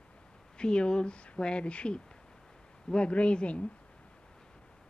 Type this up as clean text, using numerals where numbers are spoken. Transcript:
fields where the sheep were grazing.